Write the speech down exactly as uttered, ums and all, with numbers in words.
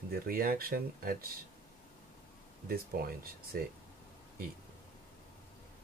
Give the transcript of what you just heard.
The reaction at this point, say E.